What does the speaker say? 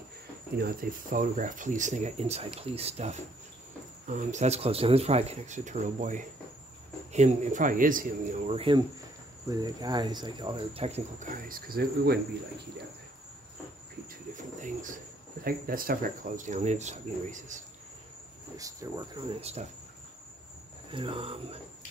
You know, if they photograph police and they got inside police stuff. So that's closed down. This probably connects to Turtleboy. Him, it probably is him, you know, or him with the guys, like all their technical guys, because it wouldn't be like he'd have two different things. But that stuff got closed down. They had to stop being racist. They're working on that stuff. And